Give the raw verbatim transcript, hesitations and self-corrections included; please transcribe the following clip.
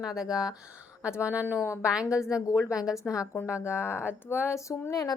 ಆದಾಗ, ಅಥವಾ ನಾನು ಬ್ಯಾಂಗಲ್ಸ್ನ, ಗೋಲ್ಡ್ ಬ್ಯಾಂಗಲ್ಸ್ನ ಹಾಕ್ಕೊಂಡಾಗ, ಅಥವಾ ಸುಮ್ಮನೆ ಏನಾದ್ರು.